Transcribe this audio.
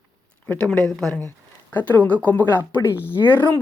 வெட்ட முடியாது பாருங்கள். கர்த்தர் உங்கள் கொம்புகளை அப்படி எறும்பு.